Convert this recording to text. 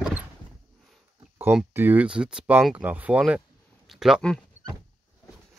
Kommt die Sitzbank nach vorne, klappen.